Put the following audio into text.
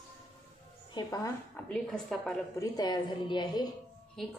हे पहा, आपली खस्ता पालकपुरी तयार झालेली आहे. ही.